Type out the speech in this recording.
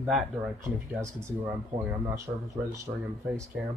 That direction, if you guys can see where I'm pointing. I'm not sure if it's registering in the face cam.